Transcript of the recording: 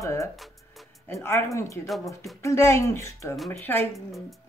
En Arwentje, dat was de kleinste, maar zij